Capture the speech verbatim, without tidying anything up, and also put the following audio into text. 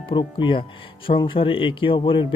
প্রক্রিয়া। সংসারে একে অপরের।